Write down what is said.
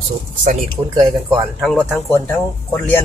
สนิทคุ้นเคยกันก่อนทั้งรถทั้งคนทั้งคนเรียน